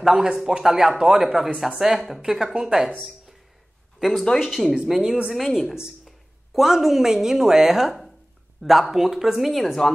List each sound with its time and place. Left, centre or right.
0.0 s speech: centre
4.0 s speech: centre
4.7 s speech: centre
5.3 s a woman's voice: centre